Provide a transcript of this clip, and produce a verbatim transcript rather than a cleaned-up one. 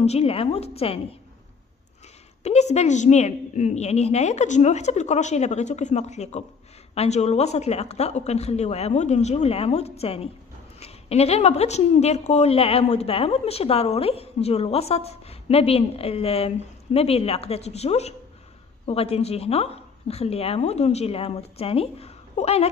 ونجي للعمود الثاني. بالنسبة للجميع يعني هنايا كتجمعوا حتى بالكروشيه الا بغيتو كيف ما قلت لكم. غنجيو لوسط العقدة وكنخليو عمود ونجيو للعمود الثاني. يعني غير ما بغيتش ندير كل عمود بعمود، ماشي ضروري. نجيو للوسط ما بين ما بين العقدات بجوج، وغادي نجي هنا نخلي عمود ونجي للعمود الثاني. وأنا.